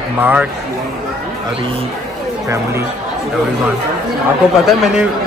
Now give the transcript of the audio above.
Mark, Ari, family, everyone. आपको पता है मैंने